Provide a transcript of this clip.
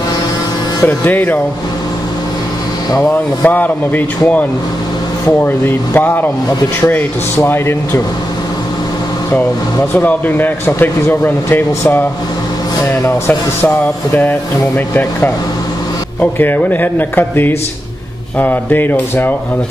Put a dado along the bottom of each one for the bottom of the tray to slide into. So that's what I'll do next. I'll take these over on the table saw and I'll set the saw up for that, and we'll make that cut. Okay, I went ahead and I cut these dados out on the